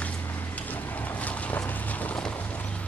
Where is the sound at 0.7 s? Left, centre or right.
Left.